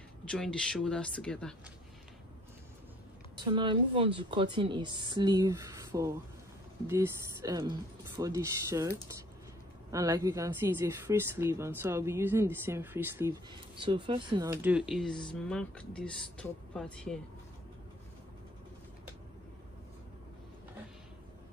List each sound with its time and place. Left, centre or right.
0.2 s speech: centre
3.3 s speech: centre